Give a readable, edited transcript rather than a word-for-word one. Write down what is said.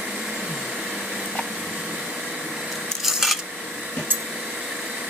(no speech)